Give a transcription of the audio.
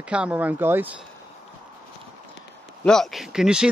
Camera around, guys. Look, can you see